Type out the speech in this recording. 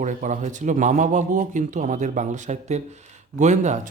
করে করা হয়েছিল। মামাবাবুও কিন্তু আমাদের বাংলা সাহিত্যের গোয়েন্দা।